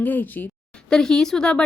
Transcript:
घ्यायची. तर ही सुद्धा.